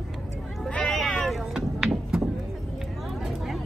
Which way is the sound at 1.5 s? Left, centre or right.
Centre.